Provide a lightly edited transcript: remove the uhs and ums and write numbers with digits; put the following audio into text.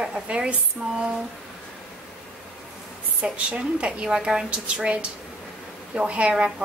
A very small section that you are going to thread your Hairwrap